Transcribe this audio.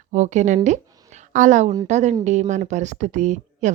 ఓకేనండి. అలా ఉంటుందండి మన పరిస్థితి.